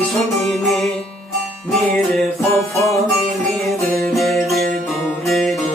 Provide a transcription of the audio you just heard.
Sol, mi, mi, mi, re, fa, fa, mi, mi, re, re, re, do, re, do.